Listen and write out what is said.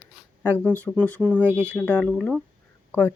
একদম শুকনো শুকনো হয়ে গেছিলো ডালগুলো। কয়েকটা।